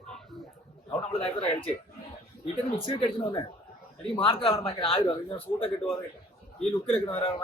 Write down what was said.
അതുകൊണ്ട് നമ്മൾ നേരത്തെ കഴിച്ചേ. വീട്ടിൽ നിന്ന് മിക്സി കഴിച്ചു വന്നേ. എനിക്ക് മാർക്ക് കാണാൻ ഭയങ്കര ആഗ്രഹം. ഇങ്ങനെ സൂട്ടൊക്കെ ഇട്ട് വന്ന് ഈ ലുക്കിലൊക്കെ.